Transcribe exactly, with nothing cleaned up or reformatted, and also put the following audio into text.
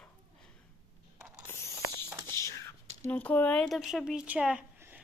No kolejne przebicie.